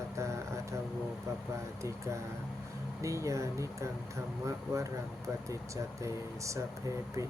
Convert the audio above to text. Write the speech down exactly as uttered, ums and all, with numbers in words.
ตา อะทะโวปปาติกา นิยานิกัง ธัมมะวะรัง ปะฏิจจะเต สัพเพปิ